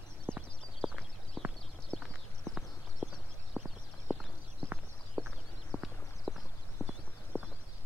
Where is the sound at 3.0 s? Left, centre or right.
Centre.